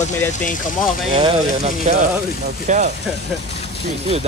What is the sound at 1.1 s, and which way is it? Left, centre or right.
Speech, right.